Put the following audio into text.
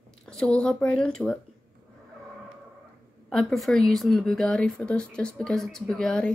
So we'll hop right into it. I prefer using the Bugatti for this just because it's a Bugatti.